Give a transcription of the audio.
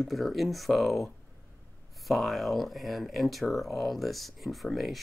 JupyterInfo file and enter all this information.